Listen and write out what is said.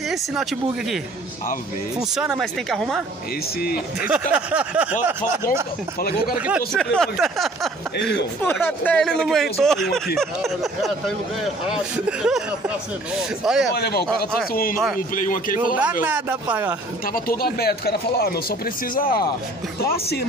Esse notebook aqui? Funciona, mas tem que arrumar? Esse cara. Fala igual o cara que trouxe o Play 1 aqui. Ei, meu, até ele não aguentou. O cara tá em lugar errado, tá na Praça é Nossa. Olha, irmão, o cara trouxe um Play 1 aqui e falou, não dá nada, pai, ó. Tava todo aberto, o cara falou, ah, meu, só precisa. Tá assim.